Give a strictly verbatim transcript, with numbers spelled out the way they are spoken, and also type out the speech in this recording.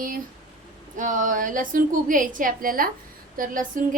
लसूण खूप घ्यायची आपल्याला, तर लसूण.